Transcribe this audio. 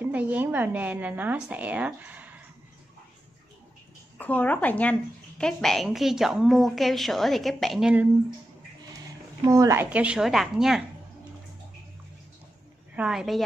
Chúng ta dán vào nền là nó sẽ khô rất là nhanh. Các bạn khi chọn mua keo sữa thì các bạn nên mua lại keo sữa đặc nha. Rồi bây giờ.